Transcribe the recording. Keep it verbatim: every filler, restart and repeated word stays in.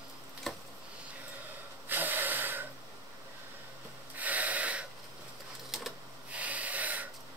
(no speech)